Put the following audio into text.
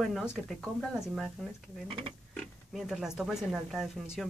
Buenos que te compran las imágenes que vendes mientras las tomes en alta definición.